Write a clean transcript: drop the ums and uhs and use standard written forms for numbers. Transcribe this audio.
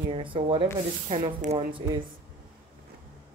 Here. So whatever this Ten of Wands is.